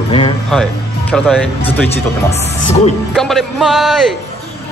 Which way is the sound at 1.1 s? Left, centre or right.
Centre.